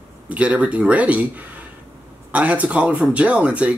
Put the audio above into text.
Get everything ready. I had to call her from jail and say,